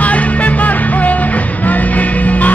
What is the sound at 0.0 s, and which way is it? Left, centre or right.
Music, left.